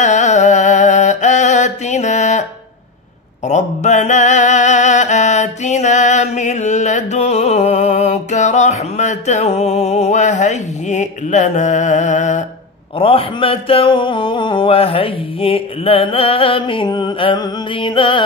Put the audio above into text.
آتنا من لدنك رحمة وهيئ لنا من أمرنا.